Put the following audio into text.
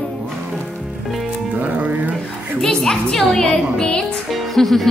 Daar weer. Het is echt heel leuk dit.